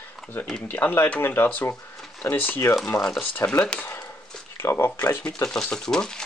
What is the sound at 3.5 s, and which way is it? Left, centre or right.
Speech, centre.